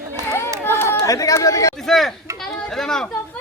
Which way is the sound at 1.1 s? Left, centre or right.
Left.